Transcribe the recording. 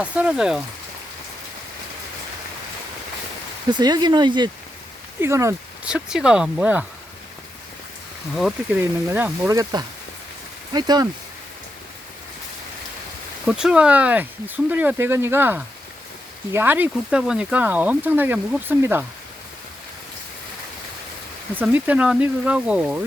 쓰러져요. 그래서 여기는 이제 이거는 측지가 뭐야, 어떻게 되어 있는 거냐 모르겠다. 하여튼 고추와 순돌이와 대건이가 이게 알이 굵다 보니까 엄청나게 무겁습니다. 그래서 밑에는 익어가고.